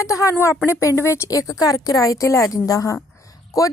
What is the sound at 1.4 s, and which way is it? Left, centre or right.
A woman's voice, left.